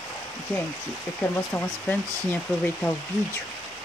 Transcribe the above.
Gente, eu quero mostrar umas plantinhas, aproveitar o vídeo.